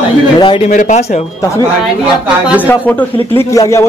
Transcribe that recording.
मेरा आईडी मेरे पास है, तस्वीर जिसका photo click click किया गया वो।